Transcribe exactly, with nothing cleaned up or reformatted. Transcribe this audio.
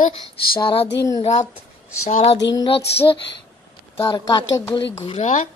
সারাদিন রাত সারাদিন রাত সে তার কাকে গুলি ঘুরায়।